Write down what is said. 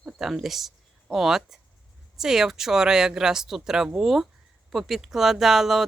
Отам десь. От. Це я вчора якраз ту траву попідкладала.